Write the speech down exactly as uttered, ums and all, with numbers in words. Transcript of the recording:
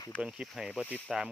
ที่เบิ่งคลิปให้บ่ติดตาม